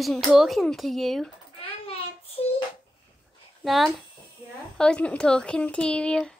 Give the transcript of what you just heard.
Wasn't talking to you. Nan, Yeah? I wasn't talking to you.